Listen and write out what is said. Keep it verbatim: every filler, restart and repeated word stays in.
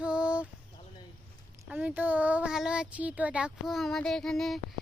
তো আমি তো ভালো আছি। তো দেখো আমাদের এখানে।